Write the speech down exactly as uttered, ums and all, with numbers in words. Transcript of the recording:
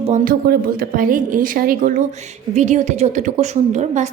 বন্ধ করে বলতে পারি, এই শাড়িগুলো ভিডিওতে যতটুকু সুন্দর।